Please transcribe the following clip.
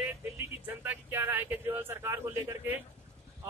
दिल्ली की जनता की क्या राय है केजरीवाल सरकार को लेकर के।